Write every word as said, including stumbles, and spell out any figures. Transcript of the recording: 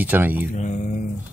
있잖아요. 이. 음.